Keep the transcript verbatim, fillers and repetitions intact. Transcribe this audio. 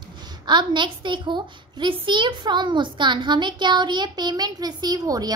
अब नेक्स्ट देखो, received from मुस्कान, हमें क्या हो रही है, पेमेंट रिसीव हो रही है।